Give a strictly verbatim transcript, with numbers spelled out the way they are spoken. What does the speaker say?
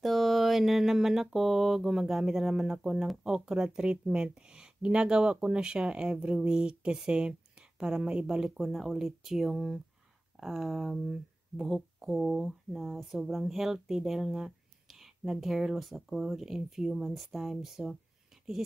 Ito na naman ako, gumagamit na naman ako ng okra treatment. Ginagawa ko na siya every week kasi para maibalik ko na ulit yung um, buhok ko na sobrang healthy dahil nga nag-hair loss ako in few months time. So, this is